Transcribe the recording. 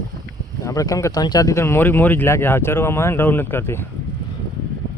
આપણે કેમ કે 3-4 દી મોરી મોરી જ લાગે. હા, ચરવામાં હે ને રવ નથી કરતી.